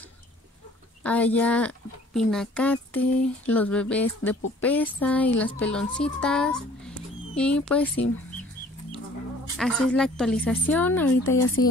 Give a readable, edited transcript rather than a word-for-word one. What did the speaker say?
Allá pinacate, los bebés de Pupesa y las peloncitas. Y pues sí, así es la actualización. Ahorita ya siguen.